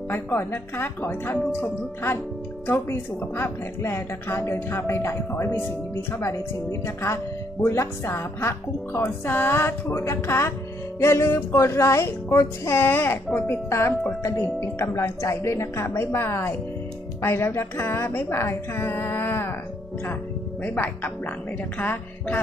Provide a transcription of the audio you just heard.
ไปก่อนนะคะ ขอให้ท่านผู้ชมทุกท่านจงมีสุขภาพแข็งแรงนะคะ เดินทางไปไหนขอให้มีสิ่งดีๆเข้ามาในชีวิตนะคะ บุญรักษาพระคุ้มครองสาธุนะคะ อย่าลืมกดไลค์กดแชร์ กดติดตามกดกระดิ่งเป็นกำลังใจด้วยนะคะบ๊ายบาย ไปแล้วนะคะบ๊ายบายค่ะ ค่ะบ๊ายบายกลับหลังเลยนะคะค่ะ。